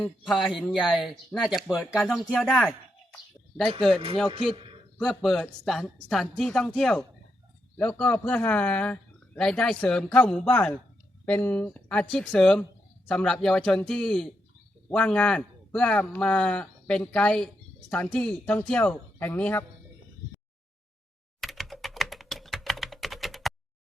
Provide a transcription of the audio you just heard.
ผาหินใหญ่น่าจะเปิดการท่องเที่ยวได้ ได้เกิดแนวคิดเพื่อเปิดสถานที่ท่องเที่ยว แล้วก็เพื่อหารายได้เสริมเข้าหมู่บ้าน เป็นอาชีพเสริมสำหรับเยาวชนที่ว่างงาน เพื่อมาเป็นไกด์สถานที่ท่องเที่ยวแห่งนี้ครับ